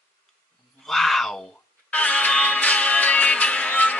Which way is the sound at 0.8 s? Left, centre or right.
Centre.